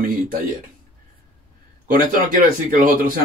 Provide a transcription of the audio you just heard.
Mi taller. Con esto no quiero decir que los otros sean